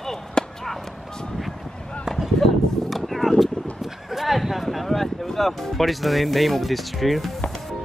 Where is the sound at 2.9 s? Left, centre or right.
Centre.